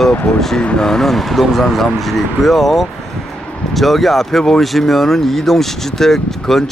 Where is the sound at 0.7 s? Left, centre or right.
Centre.